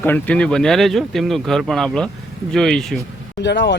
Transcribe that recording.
Continue બન્યા રહેજો, તેમનું ઘર પણ આપણે જોઈશું. જણાવો.